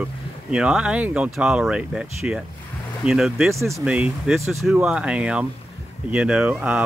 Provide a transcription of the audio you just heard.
You know, I ain't gonna tolerate that shit. You know, this is me. This is who I am. You know,